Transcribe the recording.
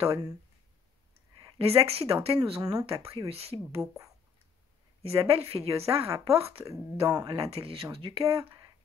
tonnes. Les accidentés nous en ont appris aussi beaucoup. Isabelle Filliozat rapporte, dans L'intelligence du cœur,